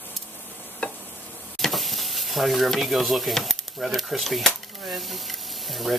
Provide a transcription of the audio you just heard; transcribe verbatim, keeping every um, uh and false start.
How are your amigos looking? Rather crispy. Ready. And ready.